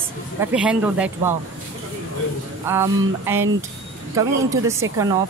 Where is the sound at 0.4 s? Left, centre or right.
Centre.